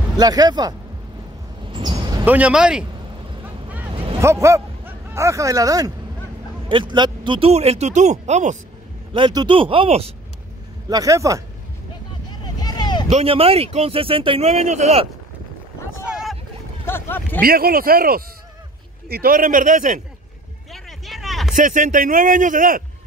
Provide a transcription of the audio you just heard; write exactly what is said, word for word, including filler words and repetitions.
La jefa, Doña Mari. Hop, hop. Aja, el Adán. El, la tutú, el tutú, vamos. La del tutú, vamos. La jefa. Doña Mari, con sesenta y nueve años de edad. Viejos los cerros. Y todos reverdecen. sesenta y nueve años de edad.